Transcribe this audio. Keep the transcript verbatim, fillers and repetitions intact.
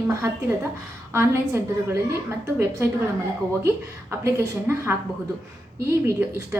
ನಿಮ್ಮ ಹತ್ತಿರದ ಆನ್ಲೈನ್ ಸೆಂಟರ್ಗಳಲ್ಲಿ ಮತ್ತು ವೆಬ್ಸೈಟ್ಗಳ ಮೂಲಕ ಹೋಗಿ ಅಪ್ಲಿಕೇಶನ್ನ ಹಾಕಬಹುದು. ಈ ವಿಡಿಯೋ ಇಷ್ಟ.